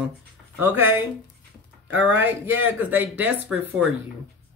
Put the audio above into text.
Okay? All right? Yeah, because they desperate for you.